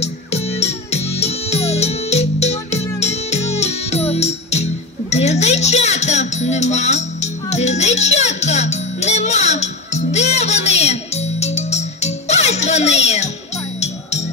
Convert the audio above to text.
Де зайчата? Нема. Де зайчатка? Нема. Де вони? Ось вони.